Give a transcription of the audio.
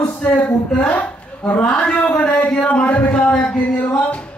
මිනිස්සෙකුට රාජයෝග නැහැ කියලා මඩ ප්‍රචාරයක් ගෙනියනවා.